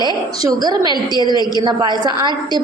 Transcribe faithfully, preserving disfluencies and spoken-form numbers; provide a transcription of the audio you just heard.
Sugar melt ചെയ്ത് വെക്കുന്ന പായസം അടി.